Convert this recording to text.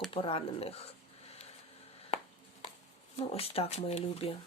Поранених. Ну, ось так, мої любі.